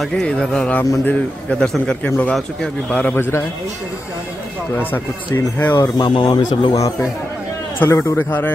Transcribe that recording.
आगे इधर राम मंदिर का दर्शन करके हम लोग आ चुके हैं। अभी 12 बज रहा है, तो ऐसा कुछ सीन है। और मामा मामी सब लोग वहाँ पे छोले भटूरे खा रहे हैं।